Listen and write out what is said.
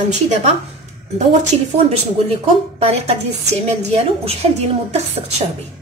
نمشي دابا ندور التليفون باش نقول لكم الطريقة ديال الاستعمال ديالو وشحال ديال المدة خصك تشربيه.